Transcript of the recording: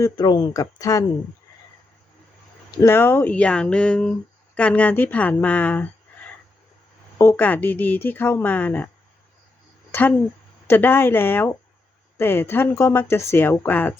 อตรงกับท่าน แล้วอีกอย่างหนึ่งการงานที่ผ่านมา โอกาสดีๆที่เข้ามาน่ะ ท่านจะได้แล้ว แต่ท่านก็มักจะเสียโอกาส